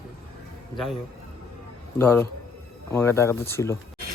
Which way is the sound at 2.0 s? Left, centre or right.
Centre.